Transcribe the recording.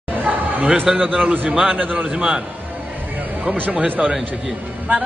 No restaurante da Dona Luzimar, né, Dona Luzimar? Como chama o restaurante aqui?